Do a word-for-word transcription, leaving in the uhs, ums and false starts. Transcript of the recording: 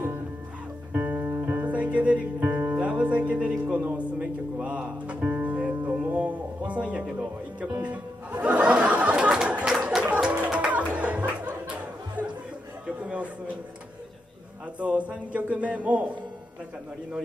ラブサイケデリック、ラブサイケデリッコのおすすめ曲は、えっともう遅いんやけどいっきょくめ。いっきょくめおすすめです。あとさんきょくめもなんかノリノリ。